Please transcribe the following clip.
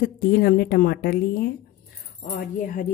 3 हमने टमाटर लिए हैं और ये हरी।